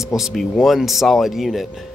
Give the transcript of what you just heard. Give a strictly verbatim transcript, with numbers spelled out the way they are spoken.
Supposed to be one solid unit.